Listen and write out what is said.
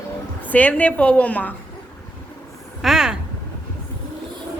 சேர்ந்தே போவோமா? ஆ.